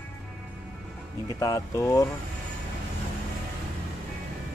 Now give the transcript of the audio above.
Ini kita atur.